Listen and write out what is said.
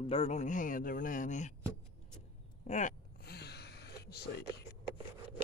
Dirt on your hands every now and then. All right. Let's see.